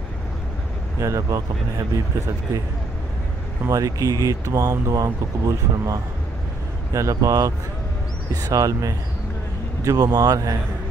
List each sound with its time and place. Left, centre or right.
1.0 s speech: right
3.6 s speech: right